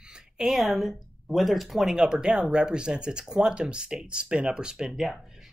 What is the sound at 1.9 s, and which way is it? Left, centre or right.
Speech, centre.